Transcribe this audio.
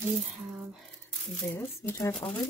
We have this, which I've already